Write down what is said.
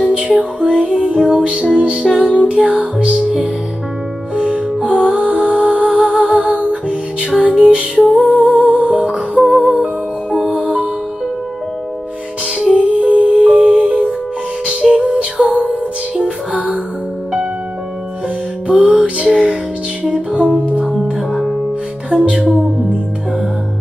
却会有声声凋谢。望穿一束枯火，心中轻放，不知去砰砰的弹出你的。